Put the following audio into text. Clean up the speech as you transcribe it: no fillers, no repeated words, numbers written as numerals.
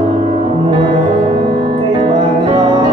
Mùa đông cây bàng lá.